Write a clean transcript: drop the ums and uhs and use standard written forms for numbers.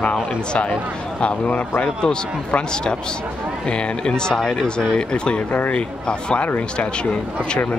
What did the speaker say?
Mao inside. We went up right up those front steps, and inside is a very flattering statue of Chairman.